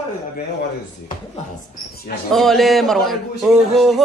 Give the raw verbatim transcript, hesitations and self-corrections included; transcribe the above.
أولي مروان.